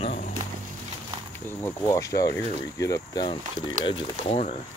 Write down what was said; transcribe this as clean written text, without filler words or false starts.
No, doesn't look washed out here. We get up down to the edge of the corner.